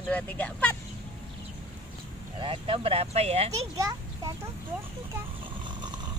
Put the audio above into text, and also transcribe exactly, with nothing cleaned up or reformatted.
Dua, tiga, empat. Raka berapa ya? Tiga, satu, dua, tiga.